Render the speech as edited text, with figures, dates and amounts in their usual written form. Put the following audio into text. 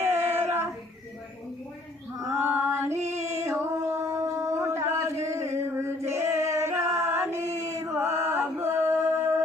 हानि हो। तेरा नी बाबा।